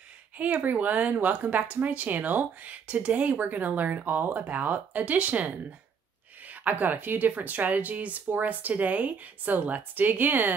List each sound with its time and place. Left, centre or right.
0.4 s a woman's voice: right